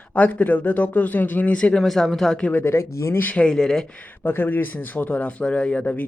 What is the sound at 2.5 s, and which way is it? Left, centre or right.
Speech, left.